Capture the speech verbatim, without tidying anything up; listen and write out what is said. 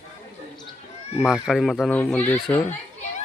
મહાકાળી માતાનું મંદિર છે.